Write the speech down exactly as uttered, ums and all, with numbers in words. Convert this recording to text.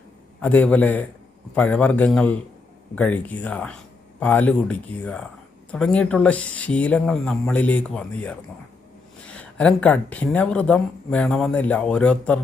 അതേപോലെ പഴവർഗ്ഗങ്ങൾ കഴിക്കുക, പാല് കുടിക്കുക തുടങ്ങിയിട്ടുള്ള ശീലങ്ങൾ നമ്മളിലേക്ക് വന്നു ചേർന്നു. അതിനും കഠിനവ്രതം വേണമെന്നില്ല. ഓരോരുത്തർ.